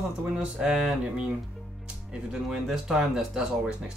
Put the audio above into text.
Of the winners, and I mean, if you didn't win this time, there's always next.